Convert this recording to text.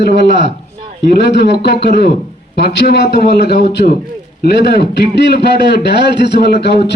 వల్ల ఈరోజు ఒక్కొక్కరు పక్షవాతం వల్ల కావచ్చు, లేదా కిడ్నీలు పాడే డయాలసిస్ వల్ల కావచ్చు.